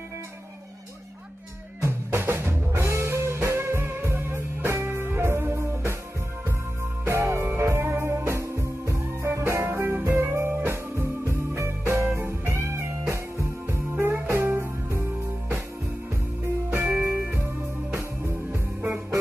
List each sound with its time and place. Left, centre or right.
2.0 s music: right
7.1 s music: right
16.9 s music: centre
17.9 s music: right